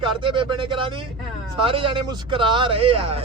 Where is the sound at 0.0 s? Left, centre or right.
Centre.